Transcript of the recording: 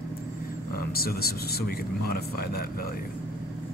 So this is so we could modify that value.